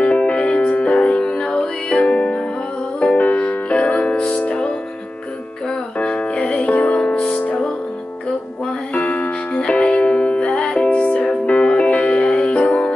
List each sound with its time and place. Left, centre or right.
0.0 s music: left
3.2 s music: left
5.9 s music: left
8.9 s music: left